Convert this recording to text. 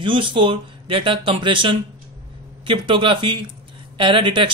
Used for data compression, cryptography, error detection.